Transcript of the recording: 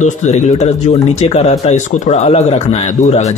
दोस्तों रेगुलेटर जो नीचे का रहता है इसको थोड़ा अलग रखना है, दूर रखना।